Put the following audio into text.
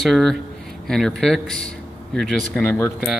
And your picks, you're just gonna work that.